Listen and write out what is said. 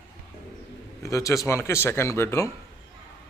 ఇది వచ్చేసి మనకి సెకండ్ బెడ్రూమ్.